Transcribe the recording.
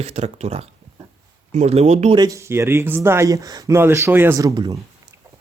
Тракторах. Можливо, дурять, хер їх знає. Ну, але що я зроблю?